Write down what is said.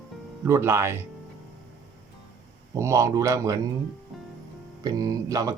ลวดลาย ผมมองดูแล้วเหมือน เป็นราม